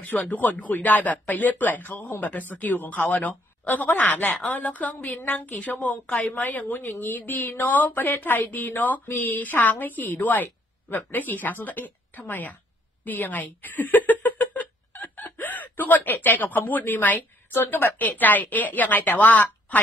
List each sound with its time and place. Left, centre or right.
0.0 s a woman's voice: left